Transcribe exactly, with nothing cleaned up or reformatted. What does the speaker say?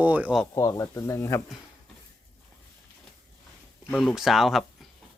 ยออกคอกแล้วตัวหนึ่งครับ เบิ่งลูกสาวครับ